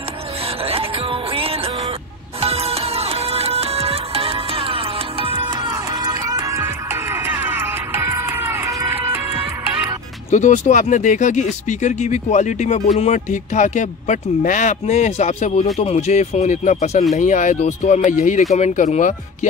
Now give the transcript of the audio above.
तो दोस्तों आपने देखा कि स्पीकर की भी क्वालिटी मैं बोलूँगा ठीक ठाक है, बट मैं अपने हिसाब से बोलूँ तो मुझे ये फ़ोन इतना पसंद नहीं आया दोस्तों। और मैं यही रिकमेंड करूँगा कि